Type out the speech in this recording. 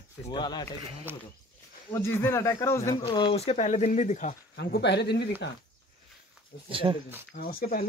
वो वाला अटैक दिखाना तो। वो जिस दिन अटैक करा उस दिन, उसके पहले दिन भी दिखा। हमको पहले दिन भी दिखा। हाँ, उसके पहले।